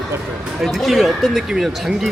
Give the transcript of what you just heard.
아니, 느낌이 어떤 느낌이냐면 장기.